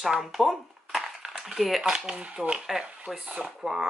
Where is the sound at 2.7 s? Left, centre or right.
Centre.